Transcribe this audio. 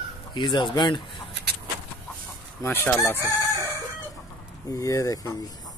His husband, माशाल्लाह से। ये देखें जी।